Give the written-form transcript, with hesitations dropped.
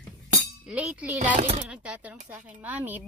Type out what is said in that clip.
Lately, lagi siyang nagtatanong sa akin, "Mami,